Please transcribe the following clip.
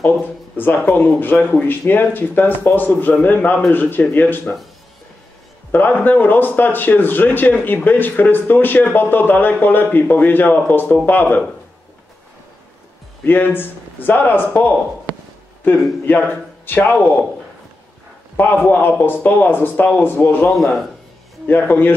Od zakonu grzechu i śmierci w ten sposób, że my mamy życie wieczne. Pragnę rozstać się z życiem i być w Chrystusie, bo to daleko lepiej, powiedział apostoł Paweł. Więc zaraz po tym, jak ciało Pawła apostoła zostało złożone jako